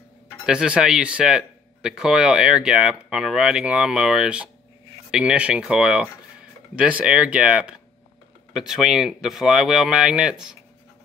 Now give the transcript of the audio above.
This is how you set the coil air gap on a riding lawnmower's ignition coil. This air gap between the flywheel magnets.